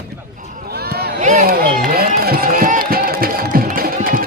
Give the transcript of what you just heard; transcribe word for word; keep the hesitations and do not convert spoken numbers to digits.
Oh, what a shot.